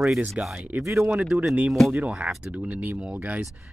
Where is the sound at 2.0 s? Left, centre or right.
Right.